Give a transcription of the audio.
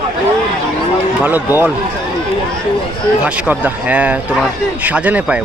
ভালো বল ভাস্কর দা, হ্যাঁ তোমার সাজানে পায়।